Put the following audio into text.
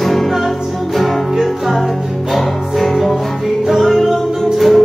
รักเธอมากเกินไปบอกสิบอกให้น้อยลงต้องทำ